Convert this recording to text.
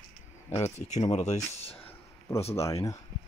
Evet, 2 numaradayız. Burası da aynı.